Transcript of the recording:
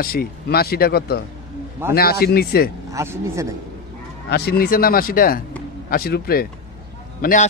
80। মাসিটা কত? মানে 80-র নিচে? 80-র নিচে নাই। 80-র নিচে না মাসিটা? 80-র উপরে? মানে।